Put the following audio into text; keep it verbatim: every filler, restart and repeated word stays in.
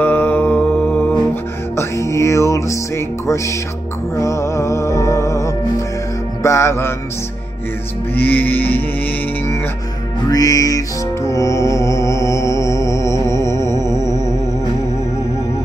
A healed sacral chakra. Balance is being restored.